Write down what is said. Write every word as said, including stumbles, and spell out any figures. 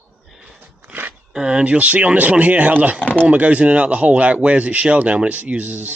And you'll see on this one here how the ormer goes in and out the hole, how it wears its shell down when it uses.